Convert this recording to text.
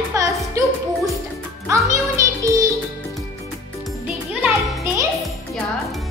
Help us to boost immunity. Did you like this? Yeah.